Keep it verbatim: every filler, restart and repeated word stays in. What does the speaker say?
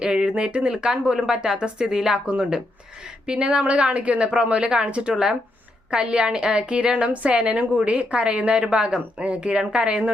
എഴുന്നേറ്റ് നിൽക്കാൻ പോലും പറ്റാത്ത സ്ഥിതിയിലാക്കുന്നുണ്ട്. പിന്നെ നമ്മൾ കാണിക്കുന്ന പ്രൊമോയിൽ കാണിച്ചിട്ടുള്ള കല്യാണി കിരണും സേനനും കൂടി കരയുന്ന ഒരു ഭാഗം, കിരൺ കരയുന്നുണ്ട്.